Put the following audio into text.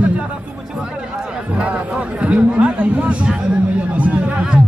Lawali Audu Shu'aibu Mayya masu.